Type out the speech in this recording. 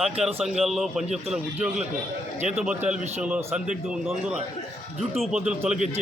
సహకార సంఘాల్లో పనిచేస్తున్న ఉద్యోగులకు జీతభత్యాల విషయంలో సందిగ్ధం ఉన్నందున డ్యూటీ పద్ధతులు తొలగించి.